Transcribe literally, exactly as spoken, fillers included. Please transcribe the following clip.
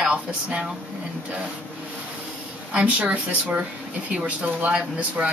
Office now, and uh, I'm sure if this were, if he were still alive and this were